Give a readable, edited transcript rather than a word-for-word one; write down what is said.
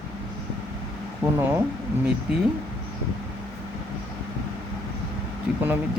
ত্রিকোণমিতি।